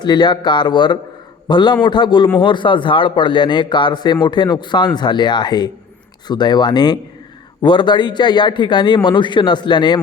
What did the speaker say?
असलेल्या कारवर भल्ला मोठा गुलमोहरचा झाड पडल्याने कारचे मोठे नुकसान झाले आहे. सुदैवाने वर्दळीच्या या ठिकाणी मनुष्य नसल्याने.